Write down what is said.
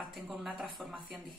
Con una transformación digital.